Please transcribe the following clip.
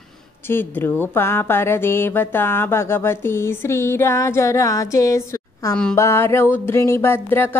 చిద్రూపా పరదేవతా Bhagavati Sri Rajarajeshwari అంబారౌద్రిణి Bhadraka.